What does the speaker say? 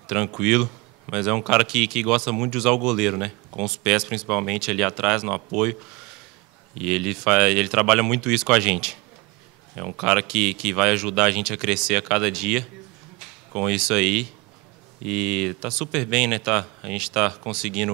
Tranquilo, mas é um cara que gosta muito de usar o goleiro, né? Com os pés principalmente ali atrás, no apoio. E ele trabalha muito isso com a gente. É um cara que vai ajudar a gente a crescer a cada dia com isso aí. E tá super bem, né? A gente tá conseguindo.